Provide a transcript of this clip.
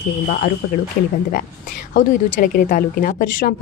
ಎಂಬ ಆರೋಪಗಳು ಕೇಳಿಬಂದಿವೆ. ಹೌದು, ಇದು ಚಳ್ಳಕೆರೆ ತಾಲೂಕಿನ ಪರಶುರಾಂಪುರ.